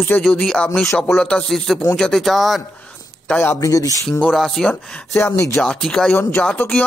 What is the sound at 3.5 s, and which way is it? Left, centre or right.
Speech, left.